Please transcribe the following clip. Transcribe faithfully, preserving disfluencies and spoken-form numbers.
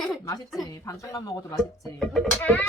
맛있지? 반쪽만 먹어도 맛있지?